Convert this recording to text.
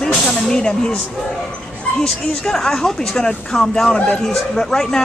Please come and meet him. He's gonna. I hope he's gonna calm down a bit. But right now.